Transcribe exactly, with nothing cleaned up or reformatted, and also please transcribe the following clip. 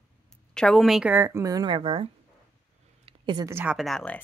Troublemaker Moon River is at the top of that list.